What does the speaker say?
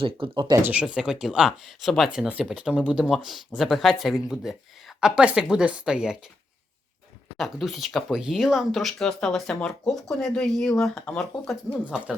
Опять же, щось я хотіла. А, собаці насипать, то ми будемо запихатися, він буде. А песик буде стоять. Так, Дусічка поїла, он трошки осталося, морковку не доїла, а морковка, ну, завтра.